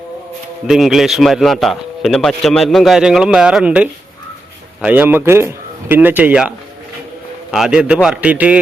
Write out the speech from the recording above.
ഇത് ഇംഗ്ലീഷ് മരുന്നാട്ടാ. പിന്നെ പച്ചമരുന്നും കാര്യങ്ങളും വേറെ ഉണ്ട്, അത് നമുക്ക് പിന്നെ ചെയ്യാം. ആദ്യം ഇത് പരട്ടിയിട്ട്.